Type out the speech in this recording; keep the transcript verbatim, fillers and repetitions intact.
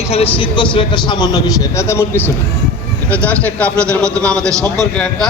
এখানে শীত বস্ত্র একটা সামান্য বিষয়, এটা তেমন কিছু না, এটা জাস্ট একটা আপনাদের মাধ্যমে আমাদের সম্পর্কের একটা।